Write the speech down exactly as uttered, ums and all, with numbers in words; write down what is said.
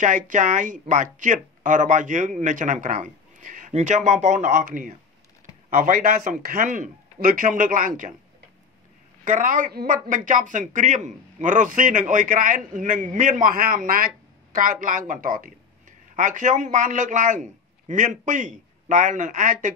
ចែកចាយបាទជាតិរបស់យើងនៅឆ្នាំក្រោយ។ អញ្ចឹងបងប្អូនទាំងអស់គ្នា អ្វីដែលសំខាន់ដូចខ្ញុំលើកឡើងអញ្ចឹង ក្រោយបិទបញ្ចប់សង្គ្រាមរុស្ស៊ីនិងអ៊ុយក្រែន នឹងមានមហាអំណាចកើតឡើងបន្តទៀត ហើយខ្ញុំបានលើកឡើងមានពីរដែលនឹងអាចទៅ